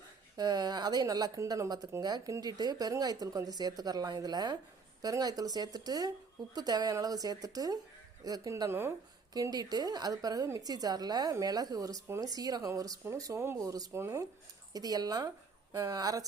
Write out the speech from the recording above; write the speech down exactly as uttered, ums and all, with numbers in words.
அதையும் நல்லா கிண்டணும் பார்த்துக்குங்க. கிண்டிட்டு பெருங்காயத்தூள் கொஞ்சம் சேர்த்துக்கரலாம். இதில் பெருங்காயத்தூள் சேர்த்துட்டு உப்பு தேவையான அளவு சேர்த்துட்டு இதை கிண்டணும். கிண்டிட்டு அது பிறகு மிக்சி ஜாரில் மிளகு ஒரு ஸ்பூனு, சீரகம் ஒரு ஸ்பூனு, சோம்பு ஒரு ஸ்பூனு, இது எல்லாம் அரைச்சி.